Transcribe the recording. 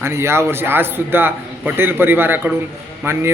आणि यावर्षी आजसुद्धा पटेल परिवाराकडून माननीय.